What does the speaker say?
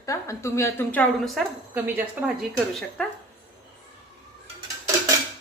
आणि तुम्ही तुमच्या आवडीनुसार कमी जास्त भाजी करू शकता.